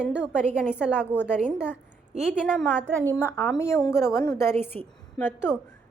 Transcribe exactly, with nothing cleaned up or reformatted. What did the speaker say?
ಎಂದು ಪರಿಗಣಿಸಲಾಗುವುದರಿಂದ ಈ ದಿನ ಮಾತ್ರ ನಿಮ್ಮ ಆಮೆಯ ಉಂಗುರವನ್ನು ಧರಿಸಿ ಮತ್ತು.